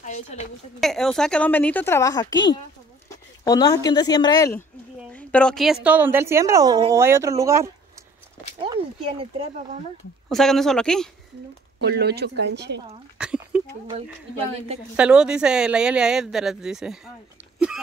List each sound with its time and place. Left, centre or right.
0.0 s a woman's voice: left
0.7 s a woman's voice: centre
3.4 s a woman's voice: centre
5.1 s a woman's voice: centre
8.5 s speech: right
10.3 s speech: centre
11.8 s speech: right
13.2 s speech: centre
15.0 s speech: centre